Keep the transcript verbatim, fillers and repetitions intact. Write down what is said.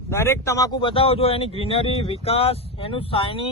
દરેક તમાકુ બતાવો જો, એની ગ્રીનરી, વિકાસ, એનું શાઇનિંગ.